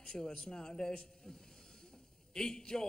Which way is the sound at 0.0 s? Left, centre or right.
Left.